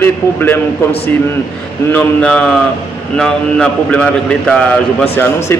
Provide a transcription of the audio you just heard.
Pwoblèm kòmsi nonm nan pwoblèm avèk leta, je panse a non, se.